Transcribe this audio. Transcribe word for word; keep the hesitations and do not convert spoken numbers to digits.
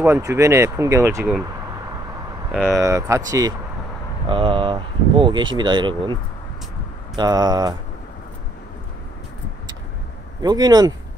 관 주변의 풍경을 지금 어, 같이 어, 보고 계십니다, 여러분. 자, 여기는.